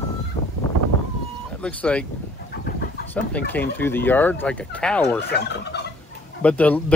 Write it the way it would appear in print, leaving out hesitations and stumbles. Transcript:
That looks like something came through the yard, like a cow or something. But the